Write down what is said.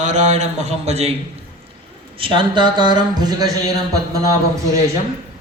నారాయణం అహం భజే. శాంతాకారం భుజగశయనం పద్మనాభం సురేశం.